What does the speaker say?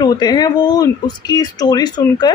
होते हैं वो उसकी स्टोरी सुनकर।